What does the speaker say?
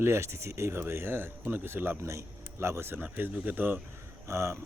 আসতেছি এইভাবেই, হ্যাঁ, কোনো কিছু লাভ নাই, লাভ হচ্ছে না। ফেসবুকে তো।